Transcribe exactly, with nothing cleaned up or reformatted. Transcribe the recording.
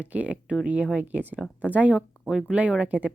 কি একটু ইয়ে হয়ে গিয়েছিল। তো যাই হোক, ওইগুলাই ওরা খেতে।